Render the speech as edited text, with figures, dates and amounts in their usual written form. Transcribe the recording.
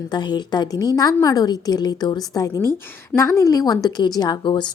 ಅಂತ ಹೇಳ್ತಾ ಇದ್ದೀನಿ. ನಾನು ಮಾಡೋ ರೀತಿಯಲ್ಲಿ ತೋರಿಸ್ತಾ ಇದ್ದೀನಿ. ನಾನಿಲ್ಲಿ 1 kg ಆಗುವಷ್ಟು.